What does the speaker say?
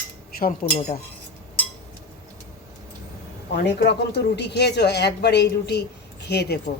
সম্পূর্ণটা। অনেক রকম তো রুটি খেয়েছো, একবার এই রুটি খেয়ে দেখো।